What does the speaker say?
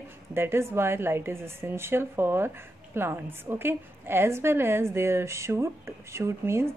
That is why light is essential for plants. Okay, as well as their shoot. Shoot means